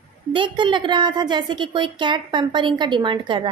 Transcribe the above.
देखकर लग रहा था जैसे कि कोई कैट पैम्परिंग का डिमांड कर रहा।